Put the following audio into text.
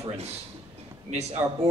Conference. Ms. Arbour.